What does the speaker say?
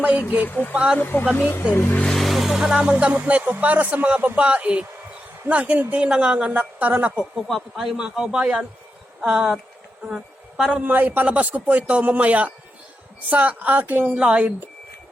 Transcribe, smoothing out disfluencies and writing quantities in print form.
Maigi kung paano po gamitin itong halamang gamot na ito para sa mga babae na hindi nanganganak. Tara na po, kukuha po tayo, mga kaubayan, at para maipalabas ko po ito mamaya sa aking live.